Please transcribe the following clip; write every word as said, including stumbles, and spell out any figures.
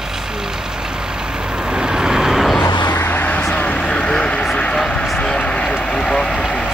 Вот, и на самом деле дает результат, постоянно идет прибавка, то есть.